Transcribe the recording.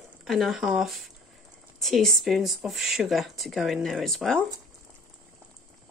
And a half teaspoons of sugar to go in there as well.